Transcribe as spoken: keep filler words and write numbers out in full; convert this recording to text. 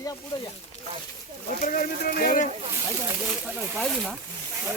पत्रकार मित्रांनो या रे. पाहिजे ना.